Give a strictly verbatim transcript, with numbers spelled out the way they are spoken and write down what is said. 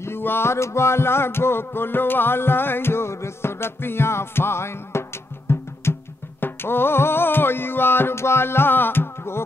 You are Gwala Gokul wala, your suratiya fine. Oh, you are Gwala.